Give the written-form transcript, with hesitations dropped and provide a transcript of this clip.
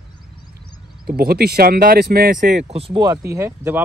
तो बहुत ही शानदार इसमें से खुशबू आती है। जब आप